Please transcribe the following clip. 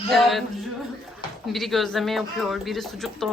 Evet. Biri gözleme yapıyor, biri sucuk.